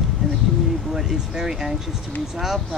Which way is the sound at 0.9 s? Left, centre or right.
Centre.